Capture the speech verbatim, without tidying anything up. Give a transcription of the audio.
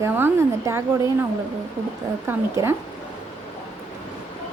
வாங்க, அந்த டேக்கோடையே நான் உங்களுக்கு கொடுக்க காமிக்கிறேன்.